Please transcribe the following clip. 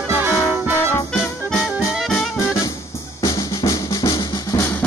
(no speech)